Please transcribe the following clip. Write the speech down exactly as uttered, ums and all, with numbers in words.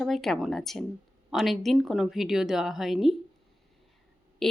সবাই কেমন আছেন? অনেক দিন কোনো ভিডিও দেওয়া হয়নি।